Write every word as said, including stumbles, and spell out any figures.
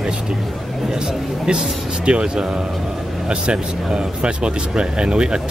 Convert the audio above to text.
H D. Yes, this still is a, a same uh, flexible display, and we